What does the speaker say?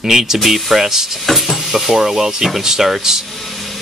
need to be pressed before a weld sequence starts.